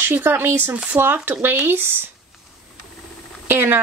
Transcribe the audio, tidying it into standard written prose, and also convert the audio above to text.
She got me some flocked lace in